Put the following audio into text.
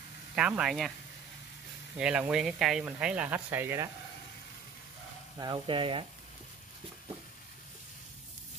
Cám lại nha. Vậy là nguyên cái cây mình thấy là hết xì rồi đó, là ok rồi.